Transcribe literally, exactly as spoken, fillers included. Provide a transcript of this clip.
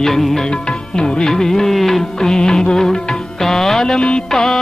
മുറിവേൽക്കുമ്പോൾ കാലം.